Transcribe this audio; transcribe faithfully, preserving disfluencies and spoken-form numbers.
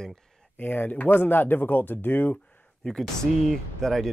And it wasn't that difficult to do. You could see that I did.